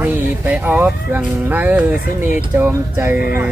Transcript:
ꞌnị pay ók phường ꞌnớ ꞌsịn ꞌnị chom chaư